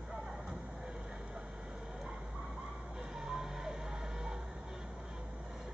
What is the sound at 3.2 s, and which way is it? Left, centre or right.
Vehicle, centre.